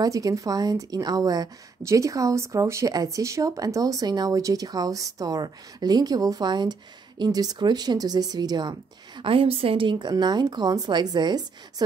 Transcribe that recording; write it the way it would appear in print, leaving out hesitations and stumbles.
You can find in our Jetty House Crochet Etsy shop and also in our Jetty House store. Link you will find in description to this video. I am sending 9 cones like this, so